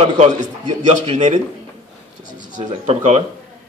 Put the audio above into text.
Because it's deoxygenated, so it's like purple color.